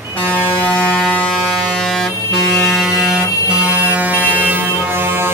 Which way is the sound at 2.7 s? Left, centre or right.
Centre.